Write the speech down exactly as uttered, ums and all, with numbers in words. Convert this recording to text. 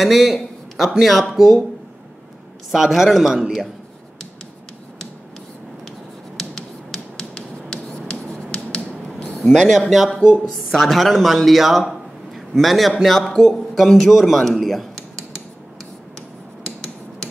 मैंने अपने आप को साधारण मान लिया, मैंने अपने आप को साधारण मान लिया, मैंने अपने आप को कमजोर मान लिया।